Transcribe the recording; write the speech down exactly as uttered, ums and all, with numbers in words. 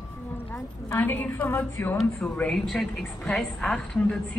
Eine Information zu Railjet Express achthundertsieben.